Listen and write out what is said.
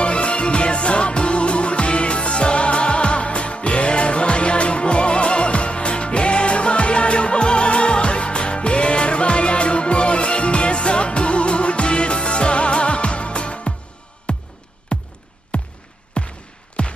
Не забудется. Первая любовь, первая любовь, первая любовь не забудется.